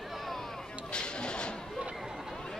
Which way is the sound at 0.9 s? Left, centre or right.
Left.